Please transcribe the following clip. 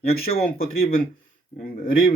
Якщо вам потрібен рівний